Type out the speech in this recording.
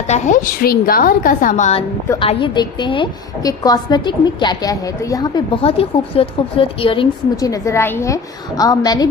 आता है श्रृंगार का सामान। तो आइए देखते हैं कि कॉस्मेटिक में क्या क्या है। तो यहाँ पे बहुत ही खूबसूरत खूबसूरत इयररिंग्स मुझे नज़र आई हैं। मैंने।